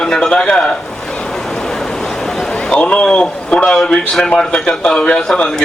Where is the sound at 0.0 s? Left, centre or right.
Centre.